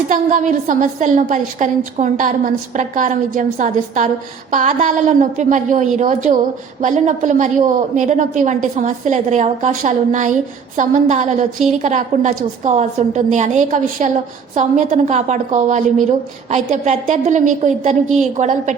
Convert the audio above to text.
ఖచ్చితంగా మీరు సమస్యలను పరిష్కరించుకుంటారు. మనసు ప్రకారం విజయం సాధిస్తారు. పాదాలలో నొప్పి మరియు ఈరోజు వల్లు నొప్పులు మరియు మెడ నొప్పి వంటి సమస్యలు ఎదురయ్యే అవకాశాలు ఉన్నాయి. సంబంధాలలో చీలిక రాకుండా చూసుకోవాల్సి ఉంటుంది. అనేక విషయాల్లో సౌమ్యతను కాపాడుకోవాలి మీరు. అయితే ప్రత్యర్థులు మీకు ఇద్దరికి గొడవలు.